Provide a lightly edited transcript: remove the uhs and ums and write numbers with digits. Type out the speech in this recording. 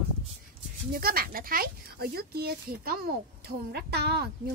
Như các bạn đã thấy, ở dưới kia thì có một thùng rất to. Nhưng